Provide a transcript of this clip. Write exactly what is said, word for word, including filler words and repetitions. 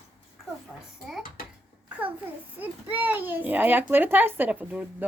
Kafası. Kafası böyle. E, ayakları ters tarafı dur.